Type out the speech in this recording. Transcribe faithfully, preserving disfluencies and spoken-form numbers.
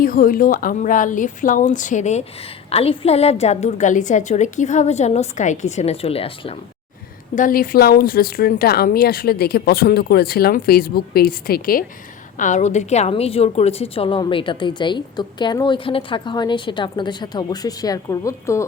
হইল, আমরা leaf lounge ছেড়ে আলিফ লাইলার জাদুর গালিচায় চড়ে কীভাবে যেন স্কাই কিচেনে চলে আসলাম। The leaf lounge রেস্টুরেন্টটা আমি আসলে দেখে পছন্দ করেছিলাম ফেসবুক পেজ থেকে, আর ওদেরকে আমি জোর করেছি চলো আমরা এটাতেই যাই। তো কেন এখানে থাকা হয় না সেটা আপনাদের সাথে অবশ্যই শেয়ার করব। তো।